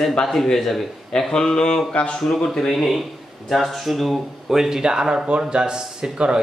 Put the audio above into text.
বাতিল হয়ে যাবে। এখনো কাজ শুরু করতে পারিনি, জাস্ট শুধু ওয়েলটিটা আনার পর জাস্ট সেট করা।